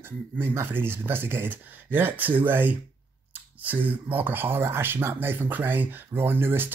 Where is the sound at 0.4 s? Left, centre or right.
Right.